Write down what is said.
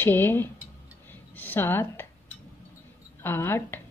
6, 7, 8।